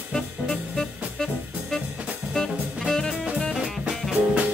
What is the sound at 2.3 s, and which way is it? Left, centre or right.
Jazz, centre.